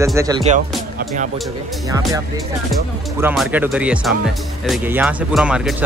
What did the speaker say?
सीधा सीधा चल के आओ, आप यहाँ पहुँचोगे। यहाँ पे आप देख सकते हो पूरा मार्केट उधर ही है सामने। ये देखिए यहाँ से पूरा मार्केट।